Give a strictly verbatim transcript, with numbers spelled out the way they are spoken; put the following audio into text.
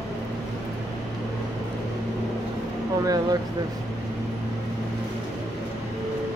Oh man, look at this.